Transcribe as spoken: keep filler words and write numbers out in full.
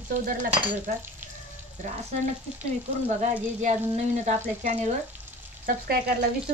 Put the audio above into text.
चवदार लागते बरं का. तर असं नक्कीच तुम्ही करून बघा. जे जे अजून नवीन आहेत आपल्या चॅनेलवर, सबस्क्राईब करायला विसरू.